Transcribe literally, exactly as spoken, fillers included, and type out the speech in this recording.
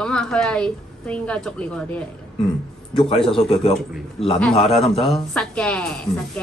啊，佢係都應該係足療嗰啲嚟嘅。嗯，喐下啲手手腳腳，撚下睇下得唔得？實嘅，實嘅。